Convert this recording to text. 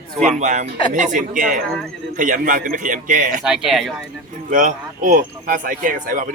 เซียนวางแต่ไม่ให้เซียนแก้ ขยันวางแต่ไม่ขยันแก้ สายแก่อยู่ เหรอโอ้ถ้าสายแก้กับสายวางไป